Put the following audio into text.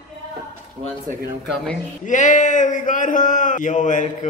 One second, I'm coming. Yeah, we got her. You're welcome.